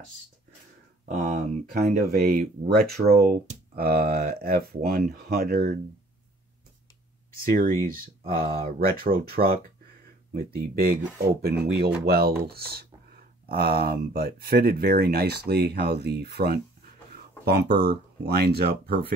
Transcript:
Kind of a retro F100 series retro truck with the big open wheel wells, but fitted very nicely. How the front bumper lines up perfectly.